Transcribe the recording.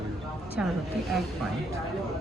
4 রতি 1 পয়েন্ট।